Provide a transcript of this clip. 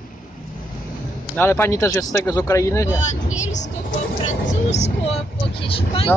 No ale pani też jest z tego, z Ukrainy, nie? Po angielsku, po francusku, po hiszpańsku.